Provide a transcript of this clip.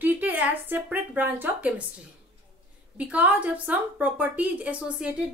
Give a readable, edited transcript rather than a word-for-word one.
Treated as separate branch of chemistry because of some properties associated.